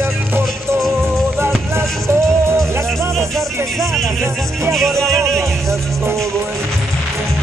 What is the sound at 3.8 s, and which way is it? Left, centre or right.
Speech, centre.